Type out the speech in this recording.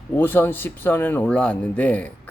5선, 10선은 올라왔는데.